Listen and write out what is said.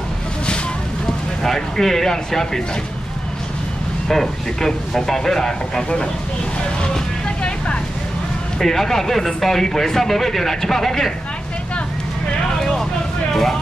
来，月亮虾饼来，好，一个红包过来，红包过来。再给100。欸，啊，阁有两包鱼皮，送无买著来，100块起来。来，这个。无啊。